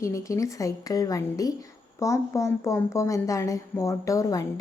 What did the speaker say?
കിണി കിണി cycle വണ്ടി, പോം പോം പോം പോം എന്താണ്? മോട്ടോർ വണ്ടി.